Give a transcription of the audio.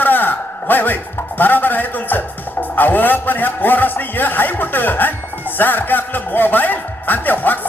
होय होय, बराबर आहे तुमचं. अहो, पण ह्या पोरासनी ये हाय कुठं, हा? सारखं आपलं मोबाईल आणि ते.